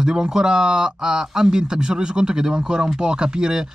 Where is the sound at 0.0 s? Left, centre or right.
Centre.